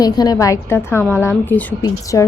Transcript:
এখানে বাইকটা থামালাম, কিছু পিকচার।